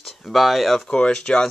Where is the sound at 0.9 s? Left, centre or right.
Left.